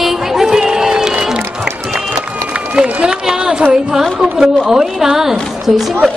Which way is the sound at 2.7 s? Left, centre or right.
Centre.